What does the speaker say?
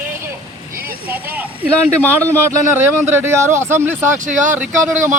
ఇలాంటి మాటలు మాట్లాడిన రేవంత్ రెడ్డి గారు అసెంబ్లీ సాక్షిగా రికార్డెడ్గా.